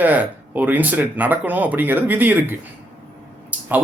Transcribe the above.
ஒரு இன்சிடென்ட் நடக்கணும் அப்படிங்கிறது விதி இருக்கு.